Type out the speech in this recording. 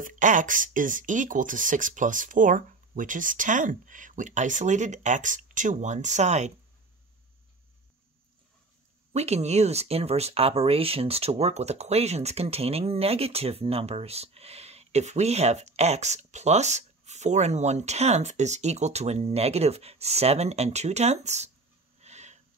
X is equal to 6 plus 4, which is 10. We isolated x to one side. We can use inverse operations to work with equations containing negative numbers. If we have x plus 4 1/10 is equal to a negative 7 2/10,